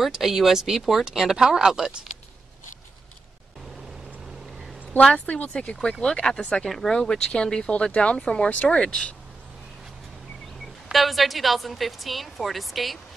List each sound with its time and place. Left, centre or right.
0.0 s a woman's voice: centre
5.2 s speech: left
10.6 s a woman's voice: centre